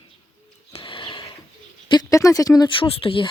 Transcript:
15 минут шостої.